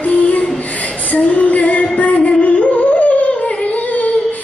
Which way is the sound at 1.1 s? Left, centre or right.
Left.